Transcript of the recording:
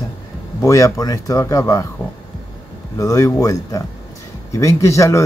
Voy a poner esto acá abajo, lo doy vuelta y ven que ya lo